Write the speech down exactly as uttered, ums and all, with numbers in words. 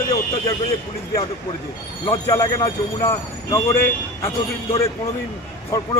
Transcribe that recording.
অত্যাচার করে পুলিশ দিয়ে আটক করেছে। লজ্জা লাগে না? যমুনা নগরে এতদিন ধরে কোনোদিন কোনো।